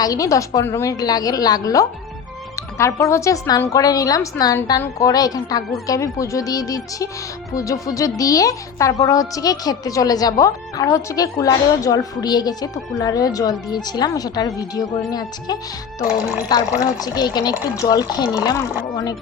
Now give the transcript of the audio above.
লাগেনি, 10-15 মিনিট লাগলো। তারপর হচ্ছে স্নান করে নিলাম। স্নান টান করে এখানে ঠাকুরকে আমি পুজো দিয়ে দিচ্ছি। পুজো ফুজো দিয়ে তারপর হচ্ছে কি খেতে চলে যাব। আর হচ্ছে কি কুলারেও জল ফুরিয়ে গেছে, তো কুলারেও জল দিয়েছিলাম, সেটার ভিডিও করে নিই আজকে। তো তারপরে হচ্ছে কি এখানে একটু জল খেয়ে নিলাম, অনেক।